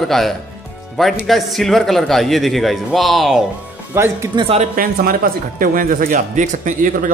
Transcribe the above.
का है, व्हाइट नहीं guys silver colour का है। ये देखिए guys, wow guys कितने सारे पेन्स हमारे पास इकट्ठे हुए हैं, जैसा कि आप देख सकते हैं। 1 रुपए का।